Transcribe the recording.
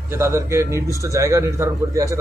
যে তাদেরকে নির্দিষ্ট জায়গা নির্ধারণ করে দেওয়া আছে।